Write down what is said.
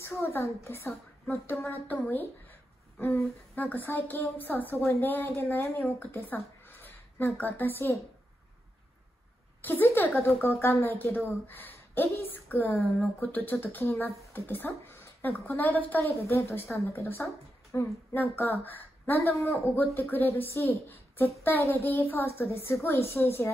相談ってさ、乗ってもらってもいい？うん、なんか最近さ、すごい恋愛で悩み多くてさ、なんか私、気づいてるかどうかわかんないけど、恵比寿くんのことちょっと気になっててさ、なんかこの間二人でデートしたんだけどさ、うん、なんか何でもおごってくれるし、絶対レディーファーストですごい紳士だ。